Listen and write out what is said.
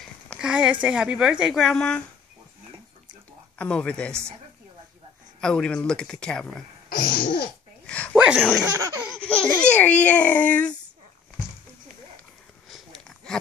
Kaya, say happy birthday, Grandma. I'm over this. I won't even look at the camera. Where's he? There he is.